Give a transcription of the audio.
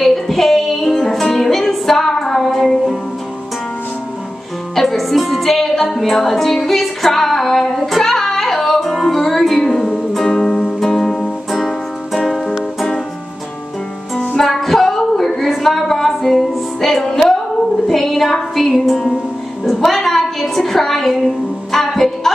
The pain I feel inside. Ever since the day it left me, all I do is cry, cry over you. My co-workers, my bosses, they don't know the pain I feel. 'Cause when I get to crying, I pick up.